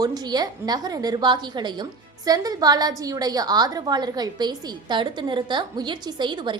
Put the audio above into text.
ஒன்றிய நகர நிர்வாகிகளையும் செந்தில் பாலாஜியுடைய ஆதரவாளர்கள் பேசி தடுத்து நிறுத்த முயற்சி செய்து வருகின்றனர்.